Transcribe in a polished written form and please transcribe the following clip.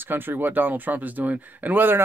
Country, what Donald Trump is doing, and whether or not